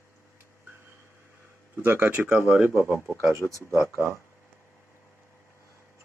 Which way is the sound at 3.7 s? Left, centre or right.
Right.